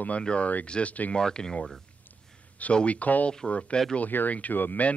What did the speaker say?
Under our existing marketing order. So we call for a federal hearing to amend.